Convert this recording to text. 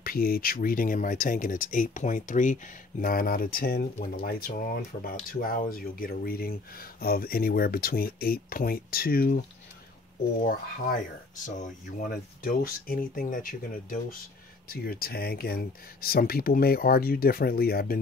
pH reading in my tank, and it's 8.3, 9 out of 10. When the lights are on for about 2 hours, you'll get a reading of anywhere between 8.2 or higher. So you want to dose anything that you're going to dose to your tank, and some people may argue differently. I've been